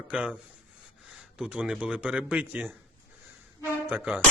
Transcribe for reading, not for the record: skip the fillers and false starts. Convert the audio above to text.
Тут вони були перебиті. Така.